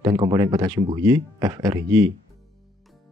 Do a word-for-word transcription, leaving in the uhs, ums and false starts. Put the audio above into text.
Dan komponen pada sumbu Y F R Y.